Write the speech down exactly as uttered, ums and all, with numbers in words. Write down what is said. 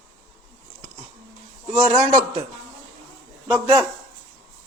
இவர் தான் doctor. Doctor.